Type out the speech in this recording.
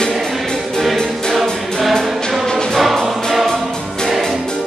Please, please tell me that you're gonna.